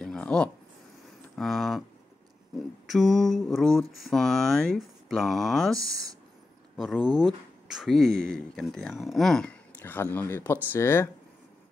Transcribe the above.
Nga o 2 root 5 plus root 3 kan tiang khan non le phot se.